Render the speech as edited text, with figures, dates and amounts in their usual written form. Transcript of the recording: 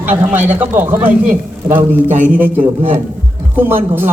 เอาทำไมแล้วก็บอกเขาไปสิ เราดีใจที่ได้เจอเพื่อน คู่มั่นของเรา